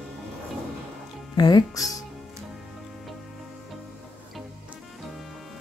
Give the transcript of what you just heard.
X.